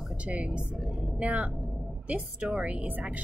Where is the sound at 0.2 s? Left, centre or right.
Right.